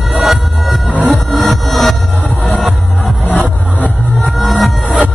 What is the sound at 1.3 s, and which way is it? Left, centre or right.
Music, centre.